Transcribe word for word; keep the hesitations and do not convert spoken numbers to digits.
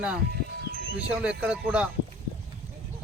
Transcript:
విషయంలో ఎక్కడ కూడా.